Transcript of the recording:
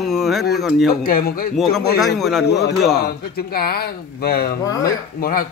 Hết còn nhiều. Bất kể một cái mua các món khác mọi lần cũng thừa. Cái trứng cá về mấy một hai.